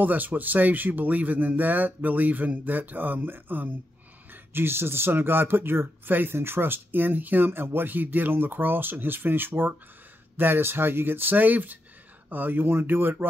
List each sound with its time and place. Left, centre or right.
0.0 s speech: right